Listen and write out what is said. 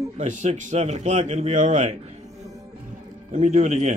By 6, 7 o'clock, it'll be all right. Let me do it again.